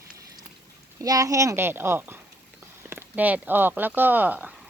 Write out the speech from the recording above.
หญ้าแห้งแดดออก แดดออกแล้วก็